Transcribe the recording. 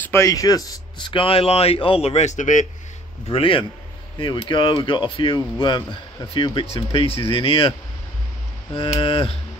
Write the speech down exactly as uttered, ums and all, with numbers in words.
Spacious, skylight, all the rest of it. Brilliant. Here we go. We've got a few um, a few bits and pieces in here. Uh,